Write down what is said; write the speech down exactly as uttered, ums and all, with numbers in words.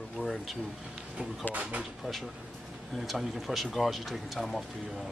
We're into what we call major pressure. Anytime you can pressure guards, you're taking time off the uh,